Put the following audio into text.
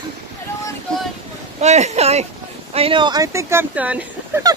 I don't want to go anymore. I know. I think I'm done.